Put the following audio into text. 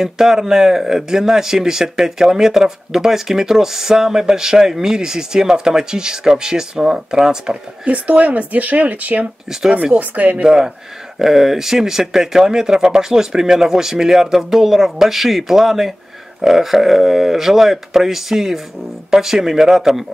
Элементарная длина 75 километров. Дубайское метро – самая большая в мире система автоматического общественного транспорта. И стоимость дешевле, чем московское метро. Да. 75 километров обошлось примерно 8 миллиардов долларов. Большие планы. Желают провести по всем Эмиратам.